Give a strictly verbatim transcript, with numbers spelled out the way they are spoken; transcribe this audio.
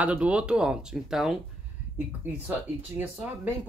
Do outro ontem. Então, e, e, só, e tinha só bem